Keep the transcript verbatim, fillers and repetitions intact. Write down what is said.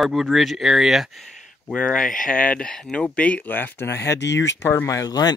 Hardwood Ridge area where I had no bait left and I had to use part of my lunch.